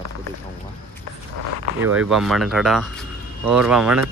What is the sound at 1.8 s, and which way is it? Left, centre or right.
A man's voice, centre.